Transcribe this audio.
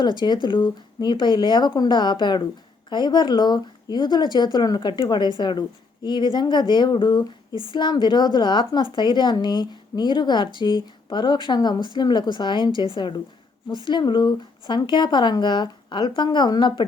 చేతులు మీపై లేవకుండా ఆపాడు. ఖైబర్లో యూదుల చేతులను కట్టిపడేశాడు. ఈ విధంగా దేవుడు ఇస్లాం విరోధుల ఆత్మస్థైర్యాన్ని నీరుగార్చి పరోక్షంగా ముస్లింలకు సాయం చేశాడు. ముస్లింలు సంఖ్యాపరంగా అల్పంగా ఉన్నప్పటికీ.